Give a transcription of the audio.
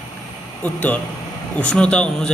উত্তর, উষ্ণতা অনুযায়ী।